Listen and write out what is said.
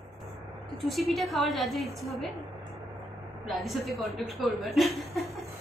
তো চুষি পিঠে খাওয়ার যার যার ইচ্ছে হবে রাজের সাথে কন্ট্যাক্ট করবেন।